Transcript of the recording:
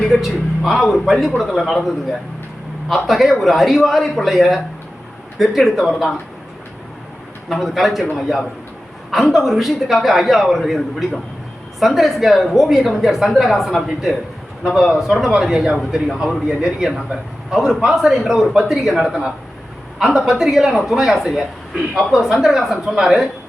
நிகழ்ச்சி. ஆனால் ஒரு பள்ளிக்கூடத்தில் நடந்ததுங்க. அத்தகைய ஒரு அறிவாளி பிள்ளைய பெற்றெடுத்தவர் தான் நமது கலைச்செல்வன் ஐயா அவர்கள். அந்த ஒரு விஷயத்துக்காக ஐயா அவர்கள் எனக்கு பிடிக்கும். ஓவிய கவிஞர் சந்திரகாசன் அப்படின்ட்டு நம்ம சொர்ணபாரதி ஐயாவுக்கு தெரியும், அவருடைய நெருங்கிய நண்பர். அவர் பாசறை என்ற ஒரு பத்திரிகை நடத்தினார். அந்த பத்திரிகையில் நான் துணை ஆசிரியர். அப்போ சந்திரகாசன் சொன்னார்,